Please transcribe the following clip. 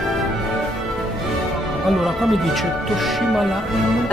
Allora, qua mi dice Toshima Line.